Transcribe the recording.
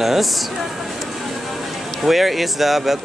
Where is the belt?